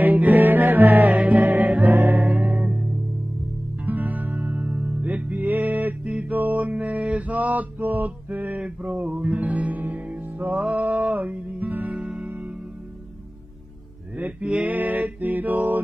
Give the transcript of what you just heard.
Che ne vene. Le pietti tonne sotto te promessa. Le pietti tonne.